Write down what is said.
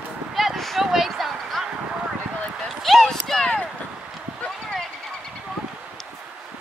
Yeah, there's no eggs down there. Not worry. I go like this. Easter! No more eggs down there.